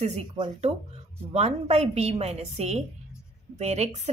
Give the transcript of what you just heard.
Is equal to 1 by b minus a, where x.